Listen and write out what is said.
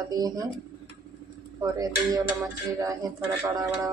दिए हैं। और ये वाला मछली लाए हैं थोड़ा बड़ा बड़ा।